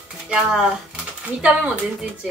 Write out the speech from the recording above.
いやー、見た目も全然違う。